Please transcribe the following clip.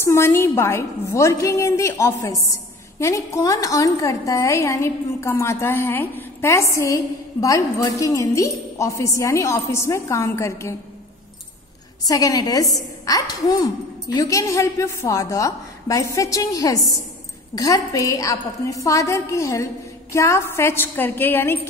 Money by working in the office, यानी कौन earn करता है, यानी कमाता है पैसे by working in the office, यानी ऑफिस में काम करके। Second it is at home you can help your father by fetching his. घर पे आप अपने फादर की हेल्प क्या फेच करके, यानी।